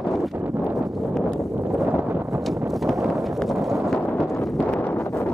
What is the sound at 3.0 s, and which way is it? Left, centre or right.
Clip-clop, centre.